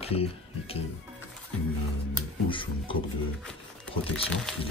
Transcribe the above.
Une housse ou une coque de protection.